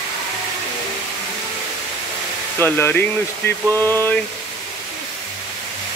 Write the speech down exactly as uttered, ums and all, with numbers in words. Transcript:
Colouring नुसती पळय.